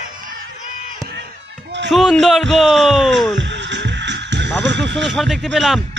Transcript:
সুন্দর গোল, বাবুর খুব সুন্দর শট দেখতে পেলাম।